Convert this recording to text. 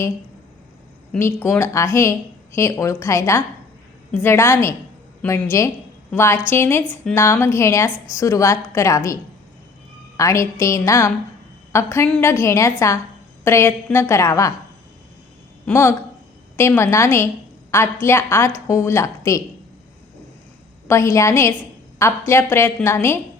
मी कोण आहे हे ओळखायला जडाने म्हणजे वाचेनेच नाम घेण्यास सुरुवात करावी आणि ते नाम अखंड घेण्याचा प्रयत्न करावा. मग ते मनाने आतल्या आत होऊ लागते. पहिल्यानेच आपल्या प्रयत्नाने.